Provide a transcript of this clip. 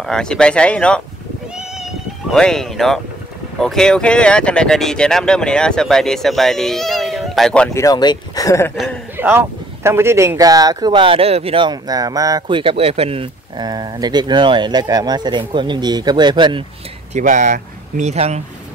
สิไปไสเนาะ โอ้ยเนาะ โอเค โอเค จั่งใดก็ดีใจนำเด้อมื้อนี้นะ สบายดี สบายดี โดย โดย ไปก่อนพี่น้องเอ้ย เอ้า ทางบ่จิตเองก็คือว่าเด้อพี่น้อง มาคุยกับเอื้อยเพิ่นเล็กๆน้อยๆ แล้วก็มาแสดงความยินดีกับเอื้อยเพิ่น ที่ว่ามีทั้ง